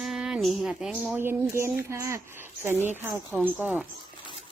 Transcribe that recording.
นี่ค่ะแตงโมเย็นๆค่ะตอนนี้ข้าวของก็